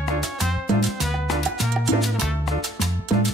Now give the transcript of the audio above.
(no speech)